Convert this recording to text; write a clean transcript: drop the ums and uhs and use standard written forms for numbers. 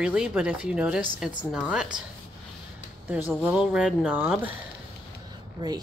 Really, but if you notice, it's not. There's a little red knob right